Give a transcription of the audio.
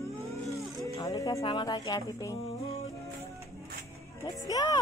Halika, sama tayo kay Ate Pay. Let's go!